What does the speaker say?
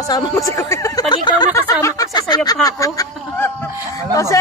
Kasama mo si Kuya. Pag ikaw nakasama ko, sasayo pa ako. Kasi.